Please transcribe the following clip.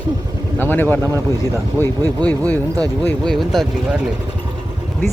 ನಮ್ಮನೆ ಬಾರ್, ನಮ್ಮನೆ ಪೋಯಿ ಸೀದಾ ಪೋಯ್ ಪೋಯ್ ಪೋಯ್ ಪೋಯ್ ಉಂತಾಜಿ, ಪೋಯ್ ಪೋಯ್ ಉಂತಾಜಿ ಬರ್ಲಿ.